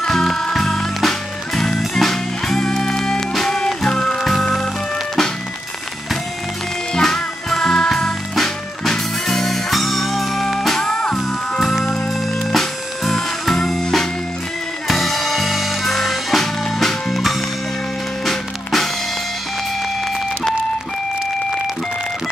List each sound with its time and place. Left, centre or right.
0.0 s music: centre
6.9 s music: centre
10.8 s music: centre
11.7 s music: centre
14.9 s music: centre